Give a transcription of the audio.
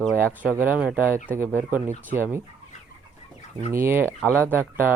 তো 100 গ্রাম এটা এর থেকে বের করে নিচ্ছি আমি, নিয়ে আলাদা একটা।